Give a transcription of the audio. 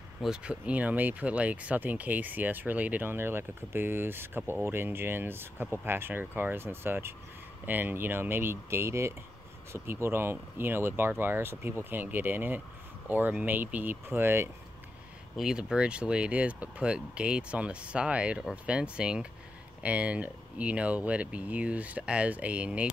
Was put, you know, maybe put like something KCS related on there, like a caboose, a couple old engines, a couple passenger cars and such, and, you know, maybe gate it so people don't, you know, with barbed wire so people can't get in it, or maybe leave the bridge the way it is, but put gates on the side or fencing, and, you know, let it be used as a nature.